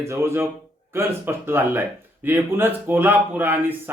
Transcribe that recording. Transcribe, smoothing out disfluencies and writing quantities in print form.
जवळजवळ कल स्पष्ट झालेला आहे. म्हणजे एकूणच कोल्हापूर आणि